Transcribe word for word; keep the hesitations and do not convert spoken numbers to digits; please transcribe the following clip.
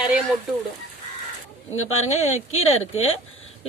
நிறைய மொட்டு விடும். இங்கே பாருங்க, கீரை இருக்குது.